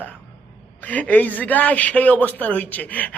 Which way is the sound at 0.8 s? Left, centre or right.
Left.